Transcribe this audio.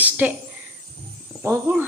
ಇಷ್ಟೇ. ಹೋಗು.